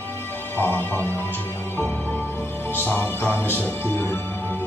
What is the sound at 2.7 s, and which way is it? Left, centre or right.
Music, left.